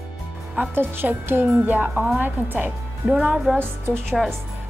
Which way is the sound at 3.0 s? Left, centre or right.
Right.